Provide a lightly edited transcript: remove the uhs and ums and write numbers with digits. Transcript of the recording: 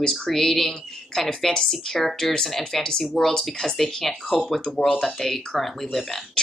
Is creating kind of fantasy characters and fantasy worlds because they can't cope with the world that they currently live in.